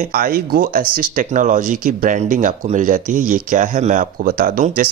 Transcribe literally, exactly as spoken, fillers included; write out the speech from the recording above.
आई गो assist technology की branding आपको मिल जाती है। ये क्या है मैं आपको बता दूं, जैसे।